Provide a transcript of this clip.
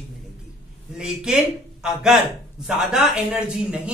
मिलेगी। लेकिन अगर ज्यादा एनर्जी नहीं।